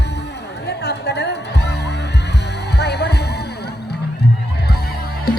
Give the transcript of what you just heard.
อย่าต่ำกันเด้อ ไปบ่ได้